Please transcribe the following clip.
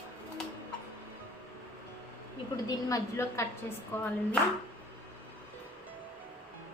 ఇప్పుడు దీన్ని మధ్యలో కట్ చేసుకోవాలండి.